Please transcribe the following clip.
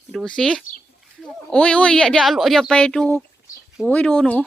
ดูสิ อุ้ยอุ้ยเดี๋ยวเดี๋ยวไปดู อุ้ยดูหนู